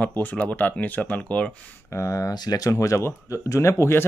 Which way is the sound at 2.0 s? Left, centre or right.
Left.